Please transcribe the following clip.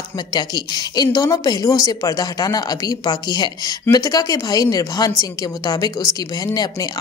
आत्महत्या की। इन दोनों पहलुओं से पर्दा हटाना अभी बाकी है। मृतका के भाई निर्भान सिंह के मुताबिक उसकी बहन ने अपने